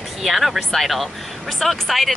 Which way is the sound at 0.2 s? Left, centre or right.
Centre.